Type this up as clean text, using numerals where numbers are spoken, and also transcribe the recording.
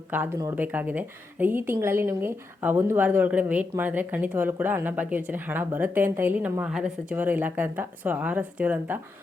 ಕಾದು ನೋಡಬೇಕಾಗಿದೆ. ಈ ತಿಂಗಳಲ್ಲಿ ನಿಮಗೆ ಒಂದು ವಾರದ ಒಳಗಡೆ ವೇಟ್ ಮಾಡಿದ್ರೆ ಖಂಡಿತವಾಗ್ಲೂ ಕೂಡ ಅನ್ನಭಾಗ್ಯ ಯೋಜನೆ ಹಣ ಬರುತ್ತೆ ಅಂತ ಇಲ್ಲಿ ನಮ್ಮ ಆಹಾರ ಸಚಿವರ ಇಲಾಖೆ ಅಂತ, ಸೊ ಆಹಾರ ಸಚಿವರಂತ.